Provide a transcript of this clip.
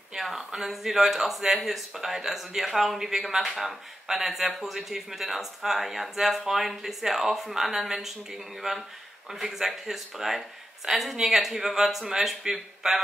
Ja, und dann sind die Leute auch sehr hilfsbereit. Also die Erfahrungen, die wir gemacht haben, waren halt sehr positiv mit den Australiern. Sehr freundlich, sehr offen anderen Menschen gegenüber und wie gesagt hilfsbereit. Das einzig Negative war zum Beispiel beim